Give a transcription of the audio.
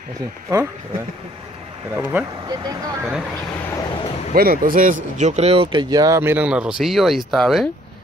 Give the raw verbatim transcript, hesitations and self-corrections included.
Sí. ¿Ah? ¿Cómo fue? Yo tengo hambre. Bueno, entonces yo creo que ya miren el arrocillo, ahí está, ¿ven?